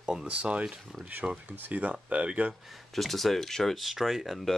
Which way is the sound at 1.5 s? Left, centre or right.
Right.